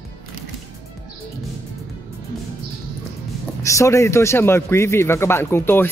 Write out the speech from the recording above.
Sau đây thì tôi sẽ mời quý vị và các bạn cùng tôi.